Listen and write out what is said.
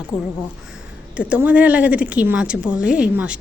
করব। তো তোমাদের এলাকাতে এটা কী মাছ বলে এই মাছ?